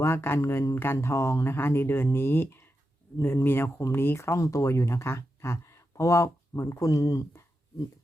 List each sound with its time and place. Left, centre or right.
0.0 s speech: left